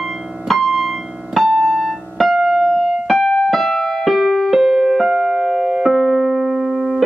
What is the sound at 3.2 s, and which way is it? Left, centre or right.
Keyboard, left.